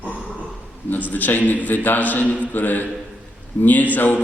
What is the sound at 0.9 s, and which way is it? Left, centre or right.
A man's voice, left.